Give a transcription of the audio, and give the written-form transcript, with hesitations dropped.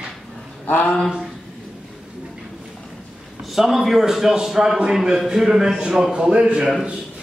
Some of you are still struggling with two-dimensional collisions.